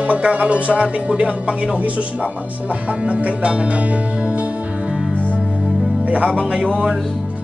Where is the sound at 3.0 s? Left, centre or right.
Right.